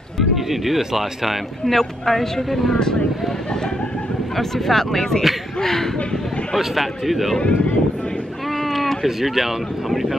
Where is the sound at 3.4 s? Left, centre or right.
Left.